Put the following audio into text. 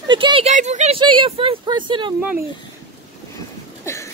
Okay, guys, we're gonna show you a first person of Mummy.